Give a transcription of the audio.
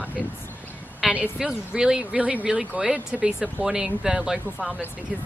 Markets. And it feels really, really, really good to be supporting the local farmers because